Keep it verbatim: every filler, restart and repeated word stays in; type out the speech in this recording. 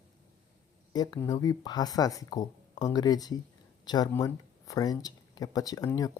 એક નવી ભાષા શીખો. અંગ્રેજી, જર્મન, ફ્રેન્ચ કે પછી અન્ય.